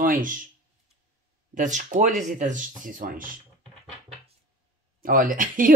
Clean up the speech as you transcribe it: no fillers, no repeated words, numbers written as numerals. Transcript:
Das escolhas e das decisões. Olha, e